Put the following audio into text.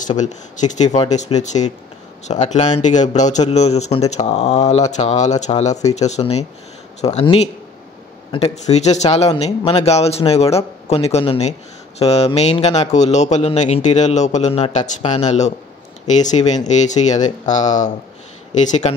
60-40 split seat. So అట్లాంటి బ్రౌచర్లో చూసుకుంటే చాలా చాలా చాలా ఫీచర్స్ ఉన్నాయి. సో అన్నీ అంటే ఫీచర్స్ చాలా ఉన్నాయి, మనకు కావాల్సినవి కూడా కొన్ని కొన్ని ఉన్నాయి. సో మెయిన్గా నాకు లోపల ఉన్న ఇంటీరియర్ లోపల ఉన్న touch panel, AC అదే ఏసీ.